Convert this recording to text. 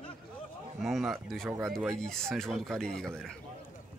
Mão do jogador aí de São João do Cariri, galera.